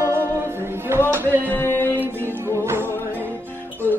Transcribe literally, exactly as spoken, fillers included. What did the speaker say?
That your baby boy will